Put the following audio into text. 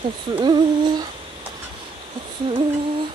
暑い。暑い。